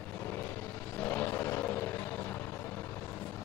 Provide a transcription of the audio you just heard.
(no speech)